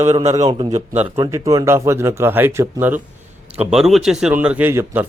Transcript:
22.5గా ఉంటుంది చెప్తున్నారు. 22.5 దీని యొక్క హైట్ చెప్తున్నారు. బరువు వచ్చేసి 2.5 కేజీ చెప్తున్నారు.